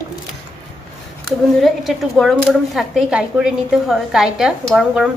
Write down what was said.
তো বন্ধুরা, এটা একটু গরম গরম থাকতেই কাই করে নিতে হয়। কাইটা গরম গরম।